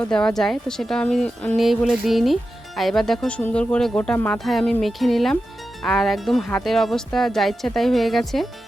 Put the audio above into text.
দেওয়া যায়, তো সেটা আমি নেই বলে দিইনি। আর এবার দেখো সুন্দর করে গোটা মাথায় আমি মেখে নিলাম। আর একদম হাতের অবস্থা যা ইচ্ছা তাই হয়ে গেছে।